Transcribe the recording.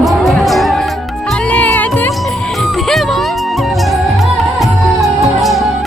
লেগে গেছে।